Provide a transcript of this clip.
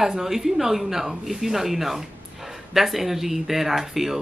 Guys know, if you know, you know. If you know, you know. That's the energy that I feel.